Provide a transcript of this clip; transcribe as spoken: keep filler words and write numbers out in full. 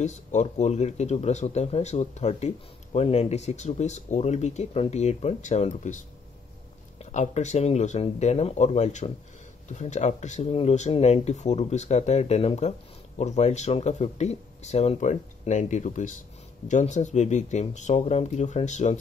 और कोलगेट के जो ब्रश होते हैं फ्रेंड्स वो thirty point ninety six rupees, Oral B के twenty eight point seven rupees. After shaving lotion Denim और वाइल्ड स्टोन, तो friends after shaving lotion ninety four rupees का आता है डेनम का और वाइल्ड स्टोन का fifty seven point ninety rupees. Johnson's baby cream सौ ग्राम की जो फ्रेंड्स।